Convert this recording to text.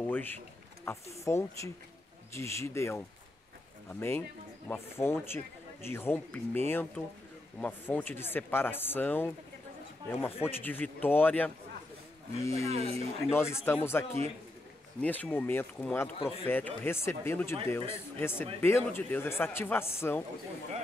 Hoje, a fonte de Gideão. Amém? Uma fonte de rompimento, uma fonte de separação, uma fonte de vitória. E nós estamos aqui neste momento como um ato profético, recebendo de Deus essa ativação.